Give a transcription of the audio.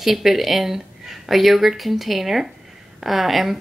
Keep it in a yogurt container and